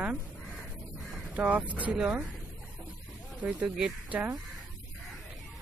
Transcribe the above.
Of ছিল, তো এই তো গেটটা।